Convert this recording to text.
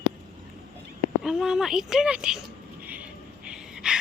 అమ్మ అమ్మ ఇటు.